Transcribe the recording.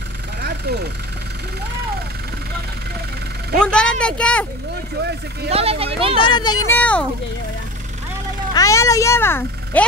Barato. ¿Un dólar de qué? Un dólar de guineo. Ah, ya lo lleva.